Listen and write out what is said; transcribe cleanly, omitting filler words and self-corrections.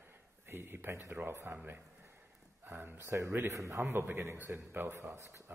He painted the royal family. And so really from humble beginnings in Belfast,